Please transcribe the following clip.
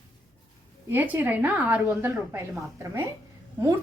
ఏ చీరైనా 600 రూపాయలు మాత్రమే. మూడు.